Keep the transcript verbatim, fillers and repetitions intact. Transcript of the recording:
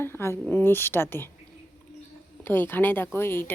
আর নিচটাতে। তো এখানে দেখো এইটা।